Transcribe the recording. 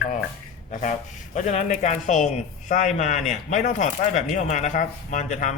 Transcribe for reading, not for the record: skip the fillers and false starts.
ท่อนะครับ เพราะฉะนั้นในการส่งไส้มาเนี่ยไม่ต้องถอดไส้แบบนี้ออกมานะครับ มันจะทำ